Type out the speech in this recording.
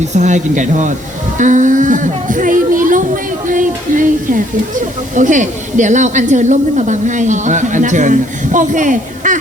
พิซซ่ากินไก่ทอด ใครมีร่มให้แขกรับเชิญโอเค เดี๋ยวเราอัญเชิญร่มขึ้นมาบังให้ อ่ะอัญเชิญ นะคะโอเคอ่ะ